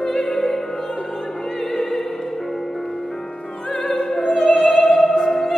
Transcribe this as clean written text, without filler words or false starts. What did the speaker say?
(no speech)